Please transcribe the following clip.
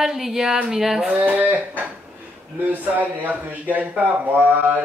Les gars, mais là... Ouais, le salaire que je gagne par mois.